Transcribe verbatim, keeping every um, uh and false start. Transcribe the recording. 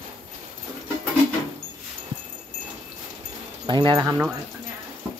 ไปทางใดละครับเนาะ